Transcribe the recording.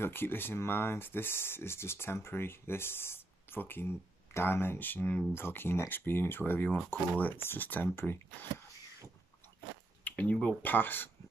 Keep this in mind. This is just temporary. This fucking dimension, fucking experience, whatever you want to call it, it's just temporary. And you will pass.